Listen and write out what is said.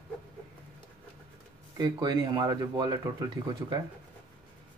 Okay, कोई नहीं, हमारा जो बॉल है टोटल ठीक हो चुका है।